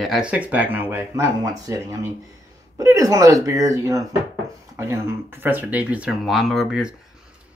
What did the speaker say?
A six pack, no way. Not in one sitting. I mean, but it is one of those beers, you know, again, Professor Dave used the term lawnmower beers.